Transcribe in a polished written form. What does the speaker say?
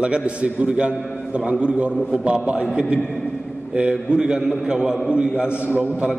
Laga dhisay gurigan. Dabcan guriga hore markuu baaba'ay kadib, gurigan marka waa gurigaas loogu tala.